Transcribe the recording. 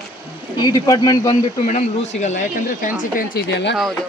ಈ ಡಿಪಾರ್ಟ್ಮೆಂಟ್ ಬಂದ್ಬಿಟ್ಟು madam loose ಸಿಗಲ್ಲ, ಯಾಕಂದ್ರೆ ಫ್ಯಾನ್ಸಿ ಫ್ಯಾನ್ಸಿ ಇದೆಯಲ್ಲ. ಹೌದು.